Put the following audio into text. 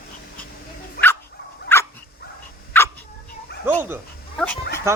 Ne oldu?